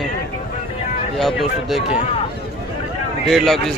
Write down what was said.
ये आप दोस्तों देखें, 1.5 लाख।